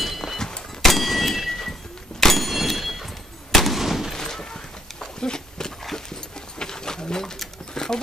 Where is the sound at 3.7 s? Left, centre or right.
Centre.